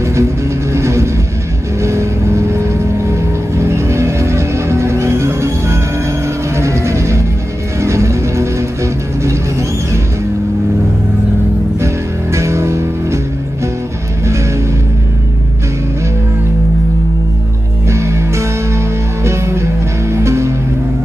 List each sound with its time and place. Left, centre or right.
0.0 s vehicle: right
0.7 s music: right
1.8 s vehicle: right
6.2 s music: right
11.8 s music: right
14.2 s music: right
17.8 s music: right